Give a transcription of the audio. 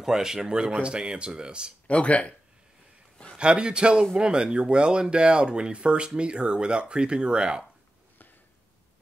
Question, and we're the ones to answer this. Okay. How do you tell a woman you're well endowed when you first meet her without creeping her out?